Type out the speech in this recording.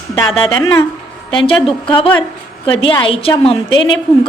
दादा त्यांना त्यांच्या दुःखावर कधी आईच्या ममतेने फुंकर.